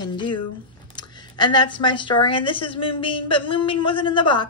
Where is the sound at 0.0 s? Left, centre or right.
Centre.